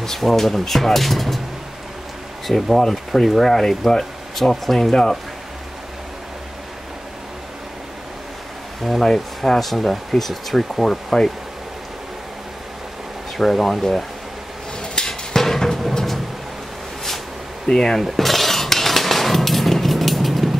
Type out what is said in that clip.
Just welded them shut. See, the bottom's pretty ratty, but it's all cleaned up. And I fastened a piece of 3/4 pipe thread onto the end.